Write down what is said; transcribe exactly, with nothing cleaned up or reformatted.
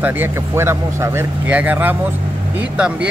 Gustaría que fuéramos a ver qué agarramos y también.